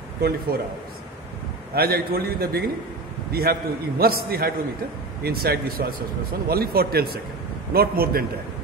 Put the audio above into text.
24 hours. As I told you in the beginning, we have to immerse the hydrometer inside the soil suspension only for 10 seconds, not more than that.